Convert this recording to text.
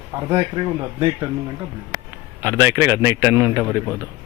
ಅರ್ಧ ಎಕರೆಗೆ ಒಂದು 15 ಟನ್ ಗಂಟ ಬೆಳಿಬೋದು. ಅರ್ಧ ಎಕರೆಗೆ 15 ಟನ್ ಅಂತ ಬರಿಬೋದು.